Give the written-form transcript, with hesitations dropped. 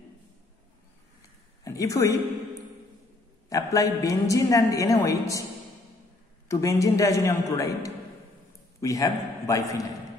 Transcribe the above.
And if we apply benzene and NaOH to benzene diazonium chloride, we have biphenyl.